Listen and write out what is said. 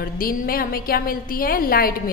और दिन में हमें क्या मिलती है? लाइट।